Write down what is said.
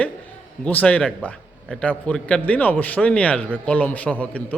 গুছাই রাখবা। এটা পরীক্ষার দিন অবশ্যই নিয়ে আসবে, কলম সহ কিন্তু।